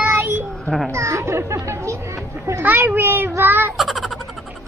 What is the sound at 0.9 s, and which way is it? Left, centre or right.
A child's voice, right.